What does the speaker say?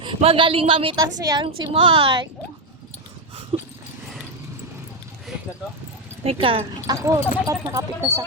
Magaling mamitas yan si Mark. Teka, ako dapat nakapitas.